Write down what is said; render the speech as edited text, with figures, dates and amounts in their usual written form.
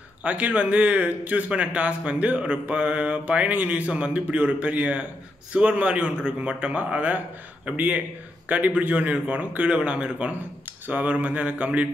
அகில் வந்து சூஸ் பண்ண டாஸ்க் வந்து ஒரு 15 நிமிஷம் வந்து இப்படி ஒரு பெரிய சுவர் மாதிரி ஒன்று இருக்கும் மொத்தமாக, அதை அப்படியே கட்டி பிடிச்சி ஒன்று இருக்கணும், கீழே விழாமல் இருக்கணும். ஸோ அவர் வந்து அதை கம்ப்ளீட்.